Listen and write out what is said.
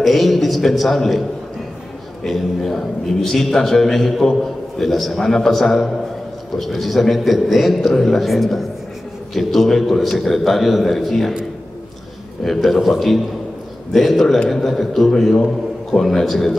E indispensable. En mi visita a Ciudad de México de la semana pasada, pues precisamente dentro de la agenda que tuve con el secretario de Energía, Pedro Joaquín, dentro de la agenda que tuve yo con el secretario